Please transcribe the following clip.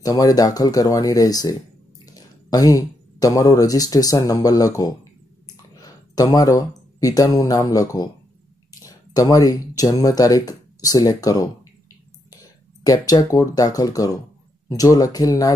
તમારે દાખલ કરવાની રહેશે. અહીં તમારો રજિસ્ટ્રેશન નંબર લખો, તમારા પિતાનું નામ લખો, તમારી જન્મ તારીખ સિલેક્ટ કરો, કેપ્ચા કોડ દાખલ કરો. જો લખેલ ના.